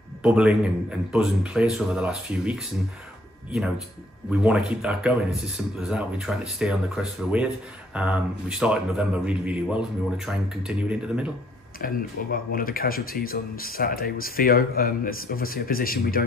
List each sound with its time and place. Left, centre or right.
0.2 s speech: centre
3.5 s speech: centre
11.8 s speech: left